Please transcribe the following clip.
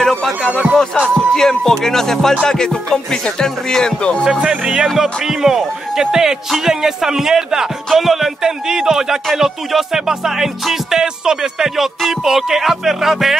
Pero pa' cada cosa su tiempo, que no hace falta que tus compis se estén riendo. Se estén riendo, primo, que te chillen esa mierda. Yo no lo he entendido, ya que lo tuyo se basa en chistes sobre estereotipos que hace ratear.